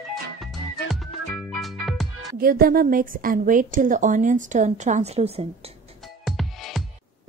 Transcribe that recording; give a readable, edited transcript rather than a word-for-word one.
Give them a mix and wait till the onions turn translucent.